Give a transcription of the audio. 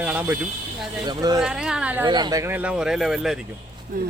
കാണാൻ പറ്റും. നമ്മള് കണ്ടേക്കണെല്ലാം ഒരേ ലെവലിലായിരിക്കും.